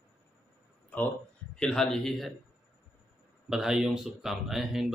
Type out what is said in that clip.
और फिलहाल यही है, बधाई एवं शुभकामनाएं हैं इन।